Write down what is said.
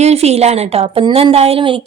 ഒരു ഫീലാണ് കേട്ടോ. അപ്പം ഇന്നെന്തായാലും എനിക്ക്